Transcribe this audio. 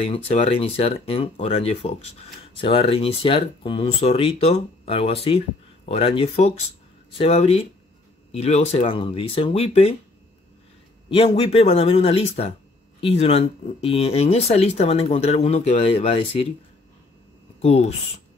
Se va a reiniciar en OrangeFox. Se va a reiniciar como un zorrito, algo así. OrangeFox se va a abrir y luego se van donde dicen Wipe. Y en Wipe van a ver una lista. Y en esa lista van a encontrar uno que va a decir Cus.